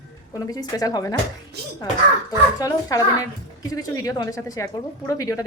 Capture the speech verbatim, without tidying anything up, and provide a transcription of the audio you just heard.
কোনো কিছু স্পেশাল হবে না। তো চলো, সারাদিনের কিছু কিছু ভিডিও তোমাদের সাথে শেয়ার করবো, পুরো ভিডিওটা।